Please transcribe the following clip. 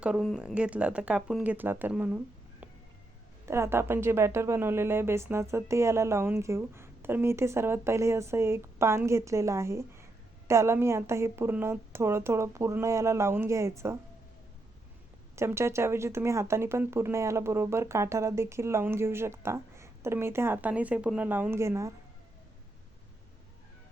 करून घेतला तर, कापून घेतला तर म्हणून. तर आता आपण जे बॅटर बनवलेलं आहे बेसनाचं ते याला लावून घेऊ. तर मी इथे सर्वात पहिले असं एक पान घेतलेलं आहे, त्याला मी आता हे पूर्ण थोडं थोडं पूर्ण याला लावून घ्यायचं. चमच्याच्या ऐवजी तुम्ही हाताने पण पूर्ण याला बरोबर काठाला देखील लावून घेऊ शकता. तर मी इथे हातानेच हे पूर्ण लावून घेणार.